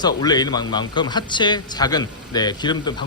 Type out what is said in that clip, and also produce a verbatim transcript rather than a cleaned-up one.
올려 있는 만큼 하체 작은 네, 기름도.